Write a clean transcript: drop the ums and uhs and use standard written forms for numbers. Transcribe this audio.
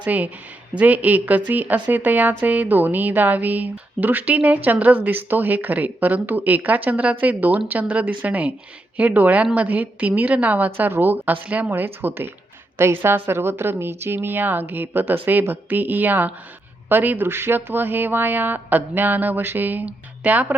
जे एकची असे तयाचे दोन्ही दावी. दृष्टीने चंद्रच दिसतो हे खरे, परंतु एका चंद्राचे दोन चंद्र दिसणे हे डोळ्यांमध्ये तिमिर नावाचा रोग असल्यामुळेच होते. तैसा सर्वत्र मीची मिया घेपतसे भक्ती इया, परी दृश्यत्व हे वाया अज्ञानवशे.